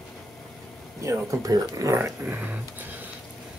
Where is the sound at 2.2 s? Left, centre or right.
Right.